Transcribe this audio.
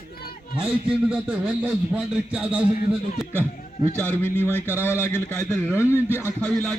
हाही चेंडू जातोय one bounce boundary, 4 धावसंख्येसाठी. विचार विनिमय करावा लागेल, काहीतरी रणनीती आखावी लागेल.